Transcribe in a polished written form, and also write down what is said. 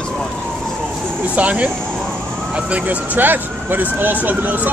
This sign here? I think it's a tragedy, but it's also the Most High.